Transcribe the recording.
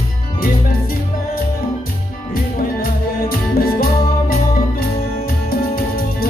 Invencible, y no hay nadie es como tú.